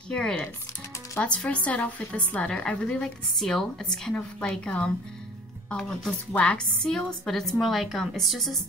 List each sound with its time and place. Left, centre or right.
0.1 s a woman's voice: centre